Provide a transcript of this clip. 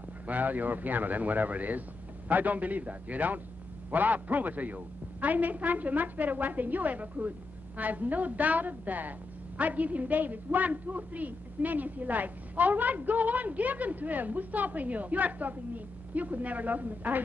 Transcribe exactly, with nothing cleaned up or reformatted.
Well, your piano then, whatever it is. I don't believe that. You don't? Well, I'll prove it to you. I make Pancho a much better wife than you ever could. I've no doubt of that. I'd give him babies. One, two, three, as many as he likes. All right, go on, give them to him. Who's stopping you? You are stopping me. You could never love him as I